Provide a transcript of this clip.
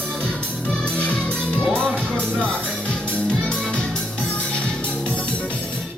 Ох, козак!